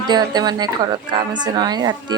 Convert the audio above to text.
সিহঁতে মানে ঘৰত কাম আছে নহয় ৰাতি।